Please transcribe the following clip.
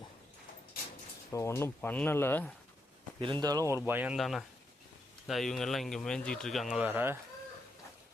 So ஒன்றும் பண்ணலை, இருந்தாலும் ஒரு பயம்தானே. இவங்கெல்லாம் இங்கே மேய்ஞ்சிக்கிட்டு இருக்காங்க வேறு.